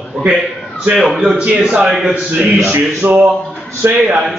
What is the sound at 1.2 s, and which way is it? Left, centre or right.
Speech, right.